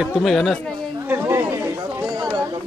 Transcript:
Tú me ganas.